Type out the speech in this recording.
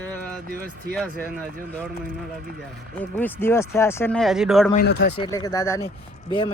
દિવસ થયા છે અને હજુ 1.5 મહિનો લાગી જાય. 21 દિવસ થયા છે ને હજી 1.5 મહિનો થશે, એટલે કે દાદાની 2.